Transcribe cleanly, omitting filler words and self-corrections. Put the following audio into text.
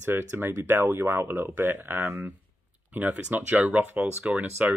To maybe bail you out a little bit. You know, if it's not Joe Rothwell scoring a solo